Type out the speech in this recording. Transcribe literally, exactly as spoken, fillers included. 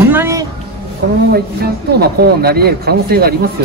んなに？このままいっちゃうと、まあ、こうなり得る可能性がありますよ。